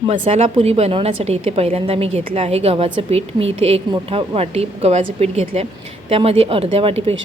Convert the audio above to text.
मसाला पुरी बनवण्यासाठी इथे पहिल्यांदा मी घेतलं आहे गव्हाचं पीठ. मी इथे एक मोठा वाटी गव्हाचं पीठ घेतलं आहे. त्यामध्ये अर्ध्या वाटीपेक्षा.